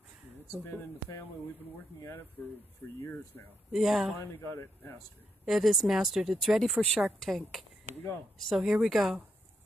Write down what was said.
It's been in the family. We've been working at it for years now. Yeah. We finally got it mastered. It is mastered. It's ready for Shark Tank. Here we go. So here we go.